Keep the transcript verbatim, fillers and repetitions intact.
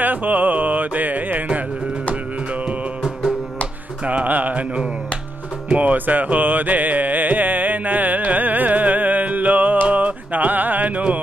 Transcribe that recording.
ಹೋದೆನಲ್ಲೋ, ನಾನು ಮೋಸ ಹೋದೆನಲ್ಲೋ ನಾನು.